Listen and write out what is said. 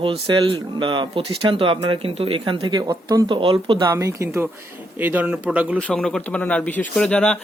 Wholesale প্রতিষ্ঠান, তো আপনারা কিন্তু এখান থেকে অত্যন্ত অল্প দামেই কিন্তু এই ধরনের প্রোডাক্টগুলো সংগ্রহ করতে পারেন। আর বিশেষ করে যারা